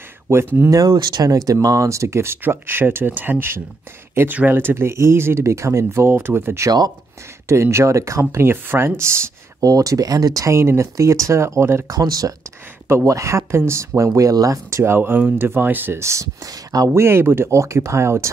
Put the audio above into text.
With no external demands to give structure to attention, it's relatively easy to become involved with a job, to enjoy the company of friends, or to be entertained in a theater or at a concert. But what happens when we are left to our own devices? Are we able to occupy our